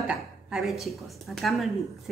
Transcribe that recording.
Acá, a ver chicos, acá me olvidé.